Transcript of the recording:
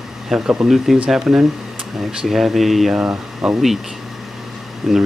Have a couple new things happening. I actually have a leak in the